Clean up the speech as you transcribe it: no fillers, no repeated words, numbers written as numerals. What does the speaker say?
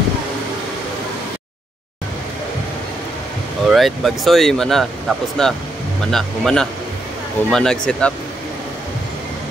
Alright, Bagsoy, mana, tapos na. Mana, humana. Humanag set up.